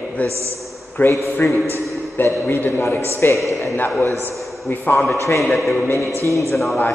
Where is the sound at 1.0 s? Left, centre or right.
Left.